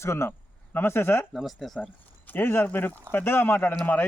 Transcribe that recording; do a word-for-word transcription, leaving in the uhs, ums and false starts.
తెలుసుకుందాం. నమస్తే సార్. నమస్తే సార్. ఏం సార్, మీరు పెద్దగా మాట్లాడండి మా.